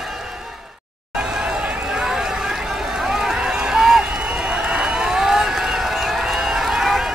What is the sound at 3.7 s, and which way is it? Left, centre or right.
Run, centre.